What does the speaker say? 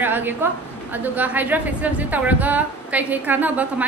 ꯇꯧꯔꯛꯑꯒꯦꯀꯣ। ꯑꯗꯨꯒ ꯍꯥꯏꯗ꯭ꯔꯥ ꯐꯦꯁꯤꯌꯦꯜꯁꯦ ꯇꯧꯔꯒ ꯀꯩ ꯀꯩ ꯀꯥꯟꯅꯕ ꯀꯃꯥꯏ।